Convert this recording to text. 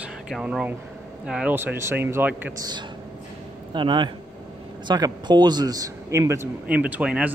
going wrong. It also just seems like it's, I don't know, it's like it pauses in between as